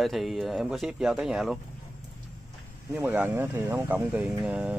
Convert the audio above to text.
Thì em có ship giao tới nhà luôn. Nếu mà gần thì không cộng tiền.